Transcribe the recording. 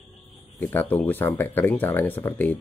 Kita tunggu sampai kering, caranya seperti